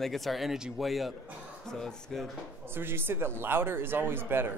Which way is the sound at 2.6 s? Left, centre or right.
Right.